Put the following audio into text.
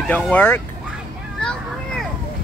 Don't work? Don't work.